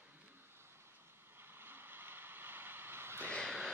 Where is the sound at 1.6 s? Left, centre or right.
Right.